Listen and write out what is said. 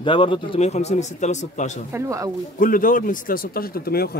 ده برضه 350 من 6 ل 16. حلو قوي. كل دول من 6 ل 16 350.